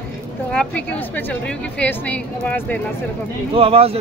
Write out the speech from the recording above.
तो आप ही के उस पर चल रही हूँ कि फेस नहीं, आवाज़ देना सिर्फ अपनी। तो आवाज़।